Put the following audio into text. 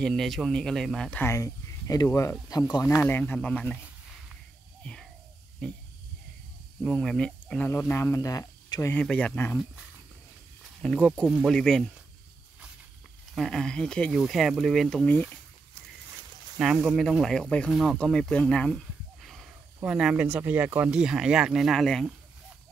เห็นในช่วงนี้ก็เลยมาถ่ายให้ดูว่าทำกอหน้าแรงทำประมาณไหน นี่ ร่วงแบบนี้เวลารดน้ำมันจะช่วยให้ประหยัดน้ำ เหมือนควบคุมบริเวณ ว่าให้แค่อยู่แค่บริเวณตรงนี้ น้ำก็ไม่ต้องไหลออกไปข้างนอกก็ไม่เปลืองน้ำ เพราะว่าน้ำเป็นทรัพยากรที่หายากในหน้าแล้ง